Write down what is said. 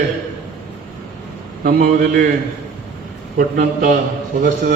ನಮ್ಮ ಅವಧಿಯಲ್ಲಿ ಕೊಟ್ಟಂಥ ಸದಸ್ಯರ.